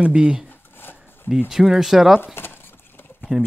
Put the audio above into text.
Going to be the tuner setup. Going to be